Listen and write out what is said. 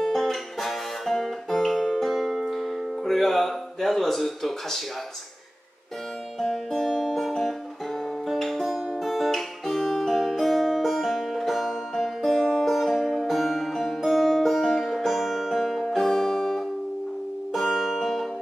これがで、あとはずっと歌詞が。